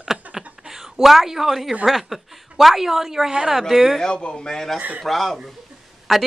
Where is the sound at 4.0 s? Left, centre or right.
Centre.